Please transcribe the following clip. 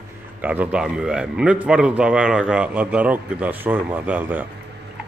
Katsotaan myöhemmin. Nyt vartutaan vähän aikaa, laitetaan rokki taas soimaan täältä ja.